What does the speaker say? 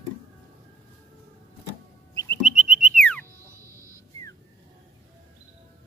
(no speech)